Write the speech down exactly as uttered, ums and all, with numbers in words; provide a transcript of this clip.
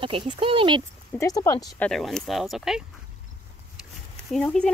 Okay, he's clearly made, there's a bunch other ones, Lels, okay? You know he's gonna